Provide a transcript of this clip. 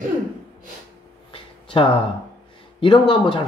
자, 이런 거 한번 잘.